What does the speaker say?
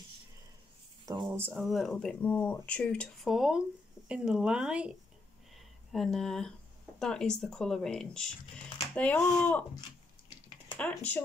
Those a little bit more true to form in the light, and that is the colour range. They are actually